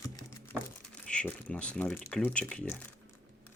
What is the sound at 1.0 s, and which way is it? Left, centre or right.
Speech, centre.